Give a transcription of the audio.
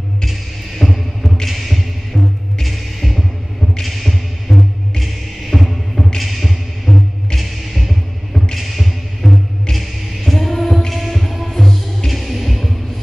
(no speech)